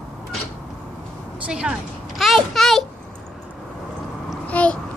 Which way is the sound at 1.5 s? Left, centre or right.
Centre.